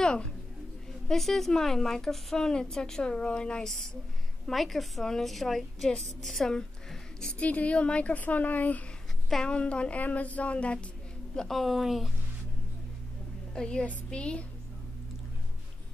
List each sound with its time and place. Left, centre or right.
0.0 s speech: centre
1.0 s a woman's voice: centre
7.3 s a woman's voice: left
9.3 s a woman's voice: centre
11.3 s a woman's voice: centre
13.6 s a woman's voice: centre